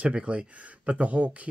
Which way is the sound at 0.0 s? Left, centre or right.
Right.